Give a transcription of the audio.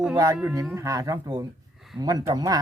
ว่าอยู่นี่มันหาสองตัวมันต้องมา